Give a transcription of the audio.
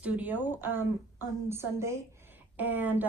Studio on Sunday, and